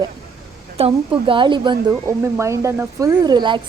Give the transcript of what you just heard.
ತಂಪು ಗಾಳಿ ಬಂದು ಒಮ್ಮೆ ಮೈಂಡನ್ನು ಫುಲ್ ರಿಲ್ಯಾಕ್ಸ್.